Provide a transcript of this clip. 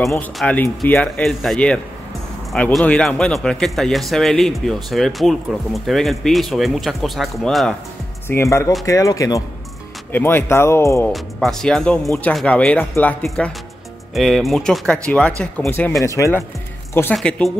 Vamos a limpiar el taller. Algunos dirán, bueno, pero es que el taller se ve limpio, se ve pulcro, como usted ve en el piso, ve muchas cosas acomodadas. Sin embargo, créalo que no. Hemos estado vaciando muchas gaveras plásticas, muchos cachivaches, como dicen en Venezuela, cosas que tú